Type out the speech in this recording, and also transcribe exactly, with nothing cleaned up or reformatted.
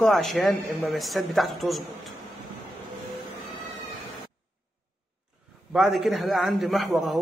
عشان المماسات بتاعته تظبط. بعد كده هلاقي عندي محور اهو.